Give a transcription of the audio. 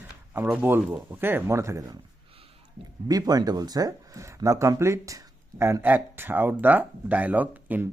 আমরা বলবো। ওকে, মনে থাকে যেন। বি পয়েন্টে বলছে, "Now complete and act out the dialogue in"